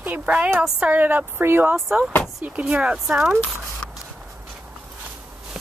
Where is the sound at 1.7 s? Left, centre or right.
Centre.